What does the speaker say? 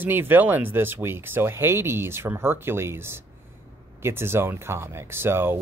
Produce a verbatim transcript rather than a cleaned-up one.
Disney villains this week. So Hades from Hercules gets his own comic. So.